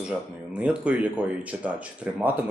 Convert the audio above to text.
Сюжетною ниткою, якої читач триматиме.